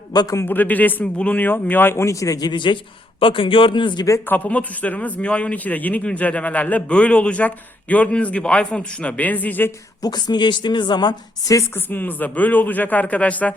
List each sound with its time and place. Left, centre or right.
0.1 s a man's voice: left
0.4 s a man's voice: left
2.5 s a man's voice: left
4.3 s a man's voice: centre
10.0 s speech: left
11.7 s a man's voice: left